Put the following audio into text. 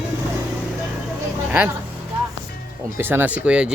Yan. Umpisa na si Kuya J.